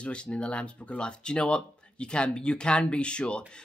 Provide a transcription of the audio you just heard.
Written in the Lamb's Book of Life. Do you know what? You can be sure.